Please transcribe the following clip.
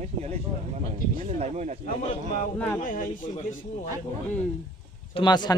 Tma.